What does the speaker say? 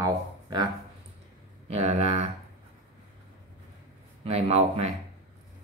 1 đó, là ngày 1 này.